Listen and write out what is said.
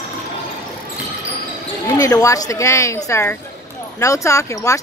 You need to watch the game, sir. No talking. Watch.